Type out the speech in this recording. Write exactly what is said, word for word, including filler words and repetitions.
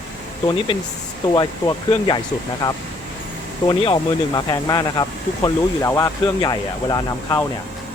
ตัวนี้เป็นตัวตัวเครื่องใหญ่สุดนะครับ ตัวนี้ออกมือหนึ่งมาแพงมากนะครับ ทุกคนรู้อยู่แล้วว่าเครื่องใหญ่อะเวลานำเข้าเนี่ย